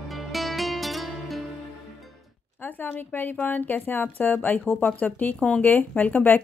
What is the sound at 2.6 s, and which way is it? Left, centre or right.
Speech, left.